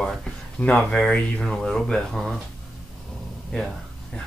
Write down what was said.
Not very, even a little bit, huh? Yeah.